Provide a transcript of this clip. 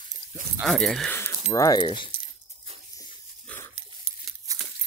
Oh yeah, Briars.